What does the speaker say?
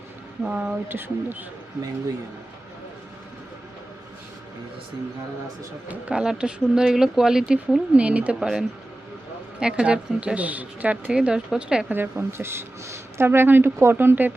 Wow, এটা সুন্দর। Mango yellow, এই যে সেম কালার আছে সাথে। কালারটা সুন্দর, এগুলো কোয়ালিটি ফুল, নিয়ে নিতে পারেন। 1050, 4 থেকে 10 বছর, 1050। তারপর এখন একটু কটন টাইপের।